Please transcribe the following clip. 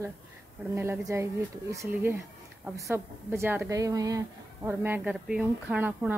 पड़ने लग जाएगी, तो इसलिए अब सब बाजार गए हुए हैं और मैं घर पे हूँ। खाना खुना।